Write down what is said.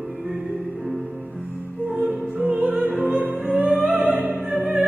Un giorno.